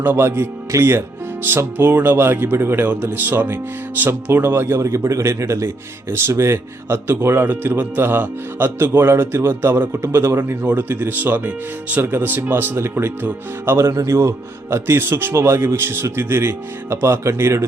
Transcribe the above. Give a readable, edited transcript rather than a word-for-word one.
ಸಂಪೂರ್ಣವಾಗಿ ಕ್ಲಿಯರ್, ಸಂಪೂರ್ಣವಾಗಿ ಬಿಡುಗಡೆ ಹೊಂದಲಿ ಸ್ವಾಮಿ. ಸಂಪೂರ್ಣವಾಗಿ ಅವರಿಗೆ ಬಿಡುಗಡೆ ನೀಡಲಿ ಯೇಸುವೆ. ಅತ್ತು ಗೋಳಾಡುತ್ತಿರುವಂತಹ ಅವರ ಕುಟುಂಬದವರನ್ನು ನೀವು ನೋಡುತ್ತಿದ್ದೀರಿ ಸ್ವಾಮಿ. ಸ್ವರ್ಗದ ಸಿಂಹಾಸನದಲ್ಲಿ ಕುಳಿತು ಅವರನ್ನು ನೀವು ಅತಿ ಸೂಕ್ಷ್ಮವಾಗಿ ವೀಕ್ಷಿಸುತ್ತಿದ್ದೀರಿ ಅಪ್ಪ. ಕಣ್ಣೀರಿಡು.